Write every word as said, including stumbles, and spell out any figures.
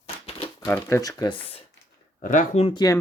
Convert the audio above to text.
Karteczkę z rachunkiem.